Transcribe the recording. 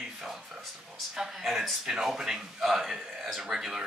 Film festivals. Okay. And it's been opening as a regular.